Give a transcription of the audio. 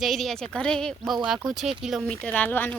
જઈ રહ્યા છે ઘરે. બહુ આઘું છે, કિલોમીટર હાલવાનું.